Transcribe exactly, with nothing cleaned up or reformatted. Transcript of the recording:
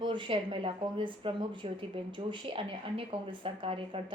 શહેર મહિલા કોંગ્રેસ પ્રમુખ જ્યોતિબેન જોશી અને અન્ય કોંગ્રેસના કાર્યકર્તાઓ.